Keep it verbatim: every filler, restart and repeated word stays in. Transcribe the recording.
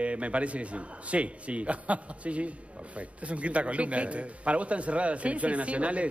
Me parece que sí. Sí. Sí. Sí, sí. Perfecto. Es un quinta columna este. Para vos están cerradas las elecciones nacionales.